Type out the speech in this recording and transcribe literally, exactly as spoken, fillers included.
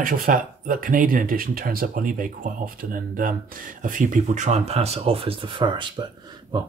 Actual fact, the Canadian edition turns up on eBay quite often, and um, a few people try and pass it off as the first, but, well,